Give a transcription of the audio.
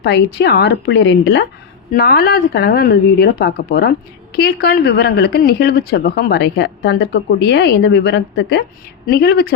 பயிற்சி 6.2 நாலாவது கணக்கு நம்ம வீடியோவில் பார்க்க போகிறோம். கீழ்காணும் விவரங்களுக்கு நிகழ்வு செவ்வகம் வரைக. தந்திருக்கக்கூடிய இந்த விவரத்துக்கு நிகழ்வு